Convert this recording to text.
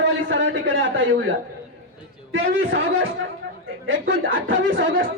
वाली सराटीकडे आता येऊया. 23 August 28 August.